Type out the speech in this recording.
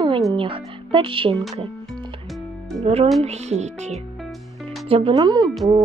Захворюваннях печінки, бронхіті, зубному болю.